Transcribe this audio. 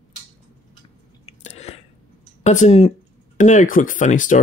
That's another quick funny story.